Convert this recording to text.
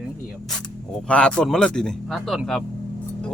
จังซี่ครับ โอ้ ผ่าต้นมาเลยตินี่ ผ่าต้นครับ